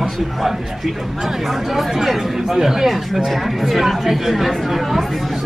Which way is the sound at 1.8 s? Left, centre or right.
Centre.